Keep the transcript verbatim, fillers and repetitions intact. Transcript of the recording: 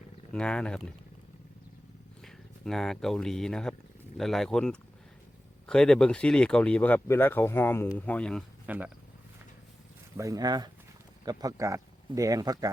งานะครับนี่ งาเกาหลีนะครับ หลายๆคน เคยได้เบิ่งซีรีส์เกาหลีป่ะครับ เวลาเขาห่อหมูห่อหยังนั่นแหละ ใบงา กับผักกาดแดงผักกาด